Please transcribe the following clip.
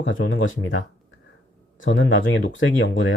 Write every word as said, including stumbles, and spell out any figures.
가져오는 것입니다. 저는 나중에 녹색이 연구되어.